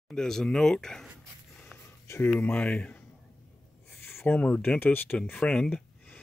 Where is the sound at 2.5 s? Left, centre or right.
Left.